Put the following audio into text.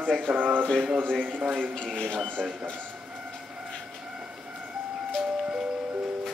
線から天王寺駅前行き発車いたします。